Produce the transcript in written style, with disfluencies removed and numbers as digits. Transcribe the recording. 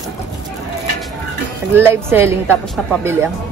Nag-live selling tapos napabili.